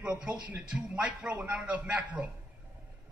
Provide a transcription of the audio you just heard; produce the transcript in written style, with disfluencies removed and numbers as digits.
Approaching it too micro and not enough macro.